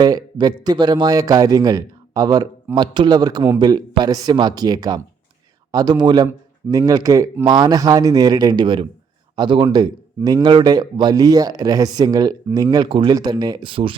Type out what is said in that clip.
വ്യക്തിപരമായ കാര്യങ്ങൾ അവർ മറ്റുള്ളവർക്ക് മുമ്പിൽ പരസ്യമാക്കിയേക്കാം. അതുമൂലം നിങ്ങൾക്ക് മാനഹാനി നേരിടേണ്ടി വരും. അതുകൊണ്ട് നിങ്ങളുടെ വലിയ രഹസ്യങ്ങൾ നിങ്ങൾക്കുള്ളിൽ തന്നെ.